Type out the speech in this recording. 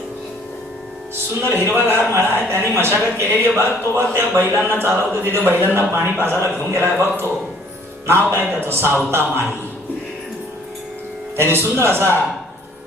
सुंदर हिरवागार मळा आहे, त्यांनी मशागत केलेली आहे. बघ तो, बघ त्या बैलांना चालवतो, तिथे बैलांना पाणी पाजायला घेऊन गेलाय. बघ तो, नाव काय त्याचं? सावता माळी. त्यांनी सुंदर असा.